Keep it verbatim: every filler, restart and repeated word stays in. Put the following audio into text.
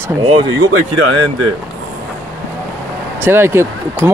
어, 저 이거까지 기대 안 했는데. 제가 이렇게 구멍.